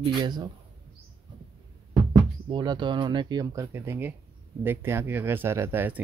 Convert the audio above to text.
भी है सब। बोला तो उन्होंने कि हम करके देंगे, देखते हैं आगे कैसा रहता है।